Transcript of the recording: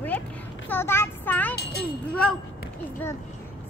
Ripped. So that sign is broke. Is the